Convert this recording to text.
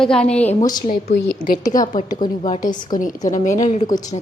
గానే ఎమోషనల్ అయిపోయి గట్టిగా పట్టుకుని వాటేసుకుని తన మేనల్లుడికి వచ్చిన.